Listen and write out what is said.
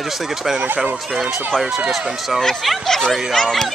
I just think it's been an incredible experience. The players have just been so great.